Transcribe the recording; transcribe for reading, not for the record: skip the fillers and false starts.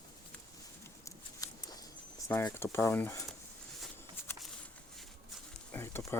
Не знаю, як то правильно. Як то правильно.